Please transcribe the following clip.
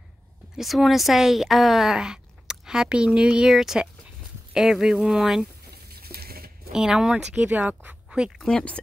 I just want to say Happy New Year to everyone. And I wanted to give y'all a quick glimpse.